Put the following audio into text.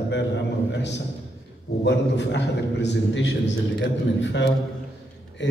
العامة والإحصاء، وبرضه في أحد ال presentations اللي جت من فاو.